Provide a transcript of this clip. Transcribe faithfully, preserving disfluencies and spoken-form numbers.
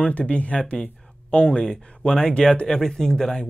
Going to be happy only when I get everything that I